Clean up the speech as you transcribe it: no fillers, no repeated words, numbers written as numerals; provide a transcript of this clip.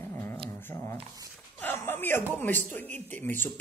Non lo so, eh. Mamma mia, come sto me so.